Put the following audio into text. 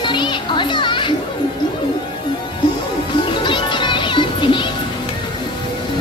어서와. 우리 채널 회원증을.